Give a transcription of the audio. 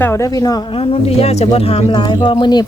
เด้อพี่น้องอ้าวนนทิยาจะบ่ถามหลายเพราะว่ามื้อนี้